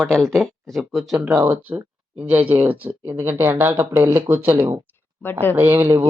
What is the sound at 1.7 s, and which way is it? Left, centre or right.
Speech, right.